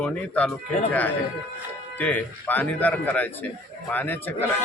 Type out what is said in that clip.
दोन्ही तालुके जे आहेत ते पाणीदार करायचे, पाण्याचे करायचे.